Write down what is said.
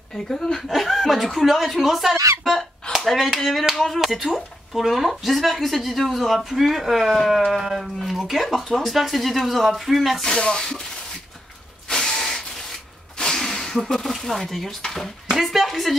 Elle est conne. Moi du coup, Laure est une grosse salope. La vérité révélée le grand jour. C'est tout pour le moment. J'espère que cette vidéo vous aura plu. Ok, par toi. J'espère que cette vidéo vous aura plu. Merci d'avoir. Tu peux fermer ta gueule, s'il te plaît. J'espère que cette